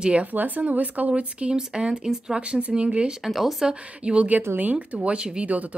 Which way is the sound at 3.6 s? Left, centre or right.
Right.